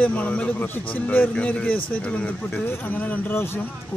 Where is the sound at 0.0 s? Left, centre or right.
Centre.